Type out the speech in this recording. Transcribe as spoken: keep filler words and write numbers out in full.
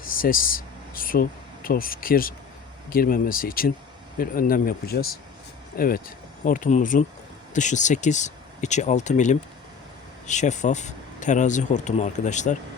Ses, su, toz, kir girmemesi için bir önlem yapacağız. Evet, hortumumuzun dışı sekiz, içi altı milim şeffaf terazi hortumu arkadaşlar.